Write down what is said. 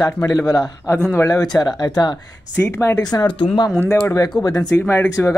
Start ಮಾಡಿಲ್ವಲ್ಲ, ಅದೊಂದು ಒಳ್ಳೆ ವಿಚಾರ ಆಯಿತಾ. ಸೀಟ್ ಮ್ಯಾಟ್ರಿಕ್ಸ್ನ ಅವ್ರು ತುಂಬ ಮುಂದೆ ಬಿಡಬೇಕು. But then seat matrix ಇವಾಗ.